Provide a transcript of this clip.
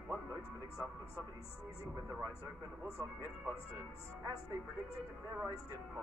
One notable example of somebody sneezing with their eyes open was on Mythbusters. As they predicted, their eyes didn't pop.